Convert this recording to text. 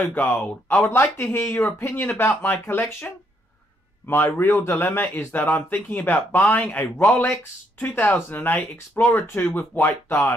Gold. I would like to hear your opinion about my collection. My real dilemma is that I'm thinking about buying a Rolex 2008 Explorer 2 with white dial.